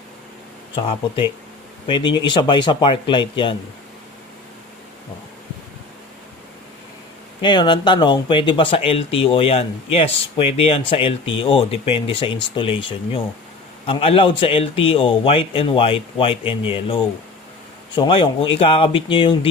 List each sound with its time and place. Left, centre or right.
0.8 s speech: left
7.4 s speech: centre